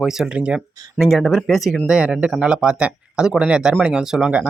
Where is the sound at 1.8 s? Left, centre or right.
Centre.